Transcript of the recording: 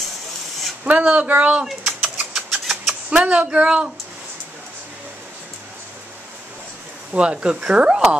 Come on, little girl. Come on, little girl. What good girl.